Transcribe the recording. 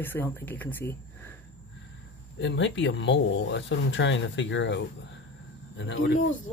I don't think you can see. It might be a mole. That's what I'm trying to figure out. And that would.